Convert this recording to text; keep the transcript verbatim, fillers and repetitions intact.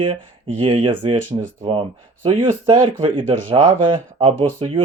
Є язичництвом. Союз церкви і держави або союз.